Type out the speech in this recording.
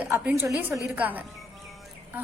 அப்படின்னு சொல்லியிருக்காங்க.